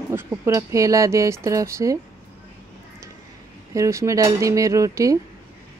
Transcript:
उसको पूरा फैला दिया इस तरफ से। फिर उसमें डाल दी मैं रोटी।